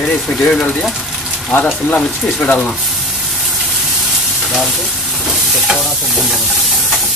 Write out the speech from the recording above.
मैंने इसमें ग्रेवी डाल दिया, आधा शिमला मिर्च इसमें डालना, डाल के तो थोड़ा सा भून लेना।